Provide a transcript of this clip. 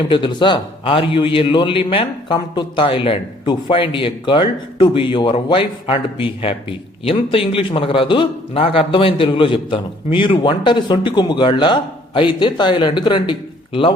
ఏమిటో తెలుసా? Are you a lonely man? Come to Thailand to find a girl to be your wife and be happy. ఎంత English మనకు రాదు, నాకు అర్థమైన తెలుగులో చెప్తాను. మీరు ఒంటరి సొంటి కొమ్ముగాళ్ళ అయితే థాయిలాండ్కి రండి. లవ్.